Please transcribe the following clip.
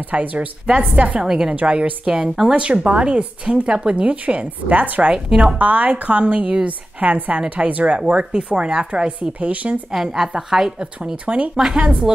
Sanitizers. That's definitely going to dry your skin unless your body is tanked up with nutrients. That's right. You know, I commonly use hand sanitizer at work before and after I see patients, and at the height of 2020, my hands looked